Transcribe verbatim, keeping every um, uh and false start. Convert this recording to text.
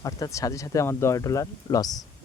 অর্থাৎ সাথে সাথে আমার দশ ডলার লস।